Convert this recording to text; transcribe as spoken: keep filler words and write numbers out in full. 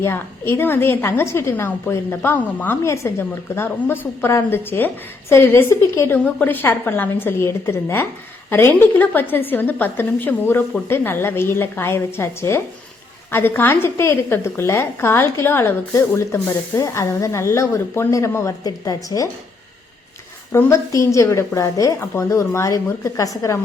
இது வந்து என் தங்கச்சி வீட்டுக்கு நாங்கள் போயிருந்தப்போ அவங்க மாமியார் செஞ்ச முறுக்கு தான் ரொம்ப சூப்பராக இருந்துச்சு. சரி, ரெசிபி கேட்டு உங்கள் கூட ஷேர் பண்ணலாமேன்னு சொல்லி எடுத்திருந்தேன். ரெண்டு கிலோ பச்சரிசி வந்து பத்து நிமிஷம் ஊற போட்டு நல்லா வெயிலில் காய வச்சாச்சு. அது காஞ்சிக்கிட்டே இருக்கிறதுக்குள்ள கால் கிலோ அளவுக்கு உளுத்தம்பருப்பு, அதை வந்து நல்லா ஒரு பொன்னிறமாக வறுத்தெடுத்தாச்சு. ரொம்ப தீஞ்ச விடக்கூடாது, அப்போ வந்து ஒரு மாதிரி முறுக்கு கசக்கிற.